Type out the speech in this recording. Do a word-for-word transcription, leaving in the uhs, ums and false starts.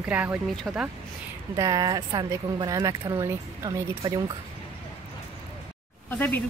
Rá, hogy micsoda, de szándékunkban áll megtanulni, amíg itt vagyunk. Az ebéd.